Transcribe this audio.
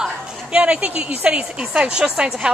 Yeah, and I think you said he shows signs of how.